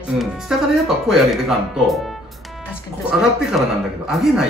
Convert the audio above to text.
うん、下からやっぱ声上げてかんと、確かに。ここ上がってからなんだけど、上げない。